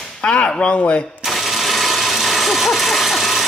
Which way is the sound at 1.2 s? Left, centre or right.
Centre.